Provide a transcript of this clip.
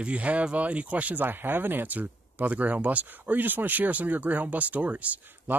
If you have any questions I haven't answered about the Greyhound bus, or you just want to share some of your Greyhound bus stories,